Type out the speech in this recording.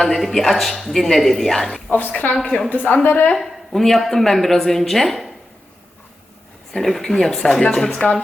Dedi, bir aç dinle dedi yani. Aufs Kranke. Und das andere? Onu yaptım ben biraz önce. Sen öbürkünü yap sadece. Das wird's gar nicht.